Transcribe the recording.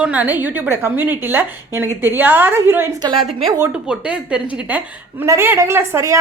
நான் யூடியூபோட கம்யூனிட்டியில் எனக்கு தெரியாத ஹீரோயின்ஸ்க்கு எல்லாத்துக்குமே ஓட்டு போட்டு தெரிஞ்சுக்கிட்டேன். நிறைய இடங்களில் சரியான.